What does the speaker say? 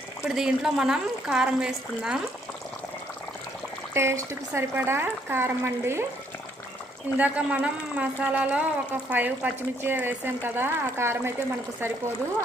ఇప్పుడు దీంట్లో మనం కారం వేసుకుందాం. టేస్ట్కి సరిపడా కారం అండి. ఇందాక మనం మసాలాలో ఒక 5 పచ్చిమిర్చి వేసాం కదా, ఆ కారం అయితే మనకు సరిపోదు.